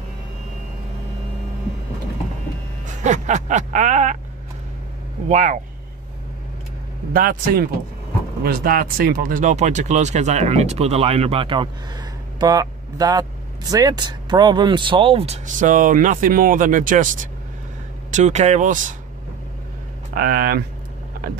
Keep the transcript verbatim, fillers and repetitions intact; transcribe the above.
Wow. That simple. It was that simple. There's no point to close because I, I need to put the liner back on. But that's it. Problem solved. So nothing more than just two cables. Um,